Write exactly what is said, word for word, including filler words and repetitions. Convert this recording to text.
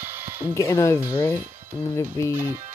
I'm getting over it. I'm gonna be.